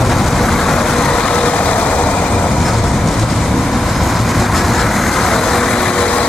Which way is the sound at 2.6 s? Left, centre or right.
Centre.